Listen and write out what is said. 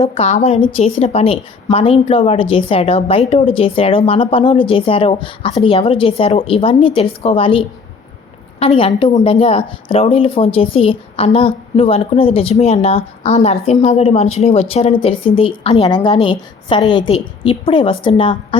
కావాలని చేసిన పనే. మన ఇంట్లో వాడు చేశాడో, బయటోడు చేశాడో, మన పనోళ్ళు చేశారో, అసలు ఎవరు చేశారో ఇవన్నీ తెలుసుకోవాలి అని అంటూ ఉండగా రౌడీలు ఫోన్ చేసి, అన్నా నువ్వు అనుకున్నది నిజమే అన్నా, ఆ నరసింహగడి మనుషులే వచ్చారని తెలిసింది అని అనగానే, సరే అయితే ఇప్పుడే వస్తున్నా.